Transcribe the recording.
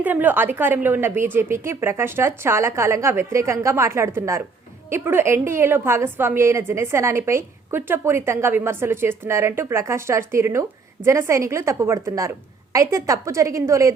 కేంద్రంలో అధికారంలో ఉన్న బీజేపీకి ప్రకాష్ రాజ్ చాలా కాలంగా వ్యతిరేకంగా మాట్లాడుతున్నారు. ఇప్పుడు ఎన్డీఏలో భాగస్వామి అయిన జనసేనానిపై కుట్రపూరితంగా విమర్శలు చేస్తున్నారంటూ ప్రకాష్ రాజ్ తీరును జన సైనికులు తప్పుపడుతున్నారు. అయితే తప్పు జరిగిందో లేదో.